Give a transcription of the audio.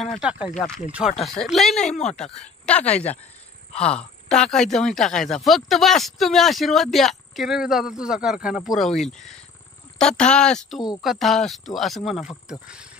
टाकायचा आपल्याला छोटासा, लय नाही मोठा टाकायचा. हा टाकायचा म्हणजे टाकायचा फक्त, बस तुम्ही आशीर्वाद द्या की रवी दादा तुझा कारखाना पुरा होईल. तथा असतो कथा असतो असं म्हणा फक्त.